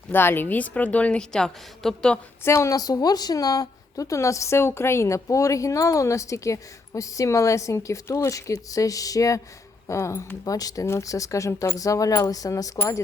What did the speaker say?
Далі, вісь продольних тяг. Тобто це у нас Угорщина, тут у нас все Україна. По оригіналу у нас тільки ось ці малесенькі втулочки, це ще, бачите, ну це, скажімо так, завалялися на складі.